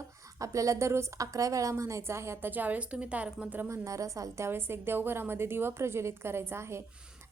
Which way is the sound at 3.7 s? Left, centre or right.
Right.